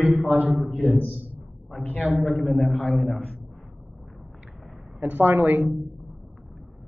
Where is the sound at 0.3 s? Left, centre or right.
Right.